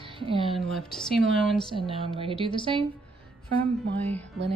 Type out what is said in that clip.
and left seam allowance, and now I'm going to do the same from my linen.